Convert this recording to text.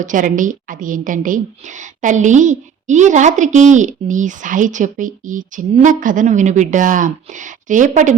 వచ్చారండి. అది ఏంటంటే, తల్లి, ఈ రాత్రికి నీ సాయి చెప్పే ఈ చిన్న కథను వినుబిడ్డా. రేపటి